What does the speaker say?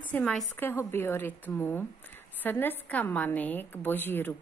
Majského biorytmu se dneska Many k boží ruce.